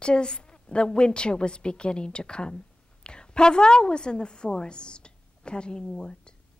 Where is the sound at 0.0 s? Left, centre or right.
Left.